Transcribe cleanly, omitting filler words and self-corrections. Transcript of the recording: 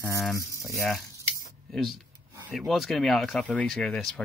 But yeah, it was going to be out a couple of weeks ago, this.